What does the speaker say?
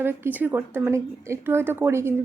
কিছুই করতে মানে একটু হয়তো করি, কিন্তু।